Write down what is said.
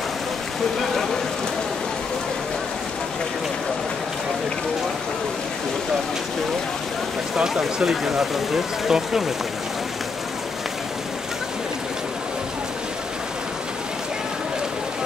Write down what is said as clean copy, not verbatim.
Tak stál tam celý deň na fronte, v tom filme teda.